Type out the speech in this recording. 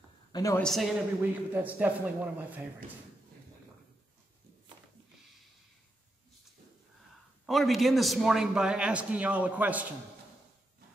I know I say it every week, but that's definitely one of my favorites. I want to begin this morning by asking y'all a question.